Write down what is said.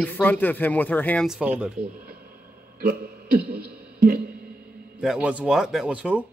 In front of him with her hands folded. That was what? That was who?